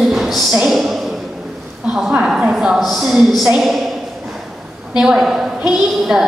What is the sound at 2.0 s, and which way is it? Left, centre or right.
A woman's voice, centre.